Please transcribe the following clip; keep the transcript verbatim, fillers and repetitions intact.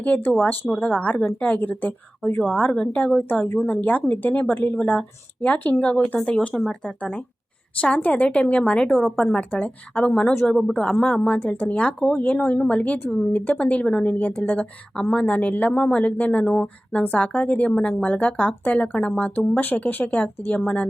ಎದ್ದು ವಾಚ್ ನೋಡಿದಾಗ ಆರು ಗಂಟೆ ಆಗಿರುತ್ತೆ. ಅಯ್ಯೋ, ಆರು ಗಂಟೆ ಆಗೋಯ್ತಾ, ಅಯ್ಯೋ ನನಗೆ ಯಾಕೆ ನಿದ್ದೆನೇ ಬರಲಿಲ್ವಲ್ಲ, ಯಾಕೆ ಹಿಂಗಾಗೋಯ್ತು ಅಂತ ಯೋಚನೆ ಮಾಡ್ತಾ ಇರ್ತಾನೆ. ಶಾಂತಿ ಅದೇ ಟೈಮ್ಗೆ ಮನೆ ಡೋರ್ ಓಪನ್ ಮಾಡ್ತಾಳೆ. ಅವಾಗ ಮನೋಜ್ ಓಡ್ ಬಂದ್ಬಿಟ್ಟು ಅಮ್ಮ ಅಮ್ಮ ಅಂತ ಹೇಳ್ತಾನೆ. ಯಾಕೋ ಏನೋ ಇನ್ನೂ ಮಲಗಿದ್ ನಿದ್ದೆ ಬಂದಿಲ್ವೇನೋ ನಿನಗೆ ಅಂತ ಹೇಳಿದಾಗ, ಅಮ್ಮ ನಾನೆಲ್ಲಮ್ಮ ಮಲಗಿದೆ, ನಾನು ನಂಗೆ ಸಾಕಾಗಿದೆಯಮ್ಮ, ನಂಗೆ ಮಲ್ಗಕ್ಕೆ ಆಗ್ತಾಯಿಲ್ಲ ಕಣಮ್ಮ, ತುಂಬ ಸೆಕೆ ಸೆಕೆ ಆಗ್ತಿದೆಯಮ್ಮ ನಾನು.